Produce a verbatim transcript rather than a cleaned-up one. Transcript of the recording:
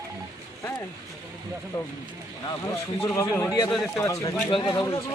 হ্যাঁ, তো সুন্দরভাবে মিডিয়াতে দেখতে পাচ্ছি ভুলভাল কথা বলছে।